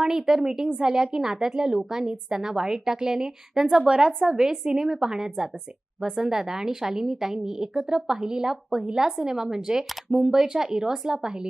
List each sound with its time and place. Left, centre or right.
0.0 s a woman's voice: centre
0.4 s a woman's voice: right
4.2 s a woman's voice: centre